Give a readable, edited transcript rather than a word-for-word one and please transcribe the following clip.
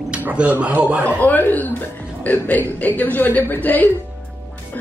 I feel it in my whole body. Orange, it gives you a different taste.